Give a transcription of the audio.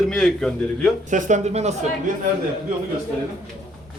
Gönderiliyor. Seslendirme nasıl yapılıyor, nerede yapılıyor onu gösterelim.